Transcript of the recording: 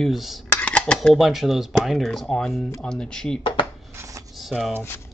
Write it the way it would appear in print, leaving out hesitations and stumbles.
Use a whole bunch of those binders on the cheap. So.